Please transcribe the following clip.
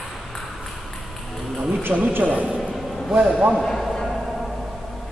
Venga, lucha, lúchala. Puedes, vamos.